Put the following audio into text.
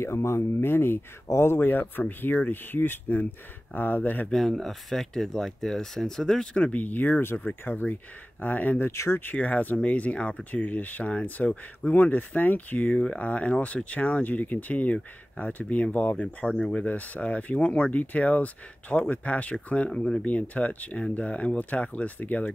Among many, all the way up from here to Houston, that have been affected like this. And so there's going to be years of recovery, and the church here has an amazing opportunity to shine. So we wanted to thank you and also challenge you to continue to be involved and partner with us. If you want more details, talk with Pastor Clint. I'm going to be in touch, and we'll tackle this together.